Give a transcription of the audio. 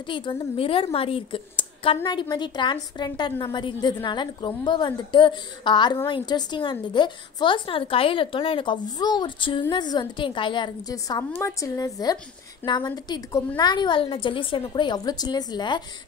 இது வந்து மிரர் மாதிரி இருக்குது, கண்ணாடி மாதிரி டிரான்ஸ்பரண்ட்டாக இருந்த மாதிரி இருந்ததுனால எனக்கு ரொம்ப வந்துட்டு ஆர்வமாக இன்ட்ரெஸ்டிங்காக இருந்தது. ஃபர்ஸ்ட் நான் அது கையில் எடுத்தோன்னே எனக்கு அவ்வளோ ஒரு சில்னஸ் வந்துட்டு என் கையில் இருந்துச்சு, செம்ம சில்னஸ்ஸு. நான் வந்துட்டு இதுக்கு முன்னாடி வளர்ந்த ஜெல்லி ஸ்லைமை கூட எவ்வளோ சில்னஸ் இல்லை.